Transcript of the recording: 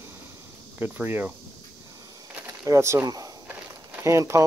Good for you. I got some hand pump.